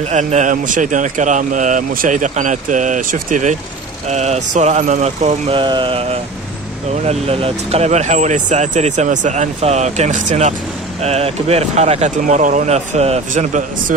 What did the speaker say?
الآن مشاهدينا الكرام، مشاهدي قناة شوف تيفي، الصورة أمامكم هنا تقريبا حوالي الساعة 3 مساء، فكاين اختناق كبير في حركة المرور هنا في جنب.